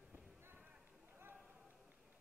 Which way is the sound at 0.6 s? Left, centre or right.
Right.